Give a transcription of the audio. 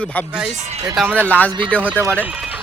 ভাবছি। এটা আমাদের লাস্ট ভিডিও হতে পারে।